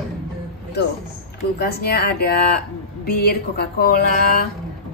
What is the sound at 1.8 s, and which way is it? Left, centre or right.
A woman's voice, left.